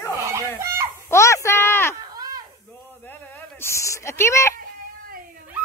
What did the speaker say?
¡Osa! Aquí ve.